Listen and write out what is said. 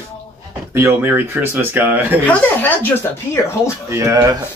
Yo, Merry Christmas, guys. How did that hat just appear? Hold on. Yeah.